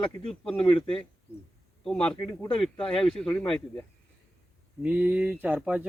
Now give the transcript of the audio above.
किती उत्पन्न मिळते, तो मार्केटिंग कुठं विकता, याविषयी थोडी माहिती द्या. मी 4-5.